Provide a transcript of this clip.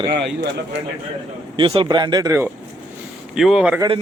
ಇದು ಎಲ್ಲ ಬ್ರಾಂಡೆಡ್. ಇವು ಸ್ವಲ್ಪ ಬ್ರ್ಯಾಂಡೆಡ್ ರೀ ಇವು. ಇವು ಹೊರಗಡೆ.